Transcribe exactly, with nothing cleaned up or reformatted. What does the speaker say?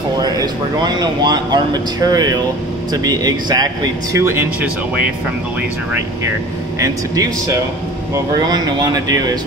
For is we're going to want our material to be exactly two inches away from the laser right here. And to do so, what we're going to want to do is